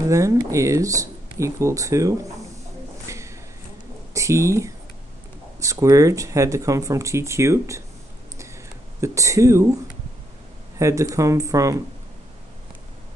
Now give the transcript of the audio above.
Then is equal to t squared had to come from t cubed. The 2 had to come from